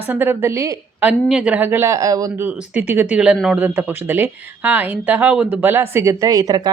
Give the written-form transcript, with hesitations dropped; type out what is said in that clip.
ಸಂದರ್ಭದಲ್ಲಿ ಅನ್ಯ ಗ್ರಹಗಳ ಒಂದು ಸ್ಥಿತಿಗತಿಗಳನ್ನು ನೋಡಿದಂಥ ಪಕ್ಷದಲ್ಲಿ ಇಂತಹ ಒಂದು ಬಲ ಸಿಗುತ್ತೆ ಈ ಥರ.